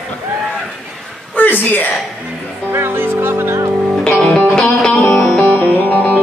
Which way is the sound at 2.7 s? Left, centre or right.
Right.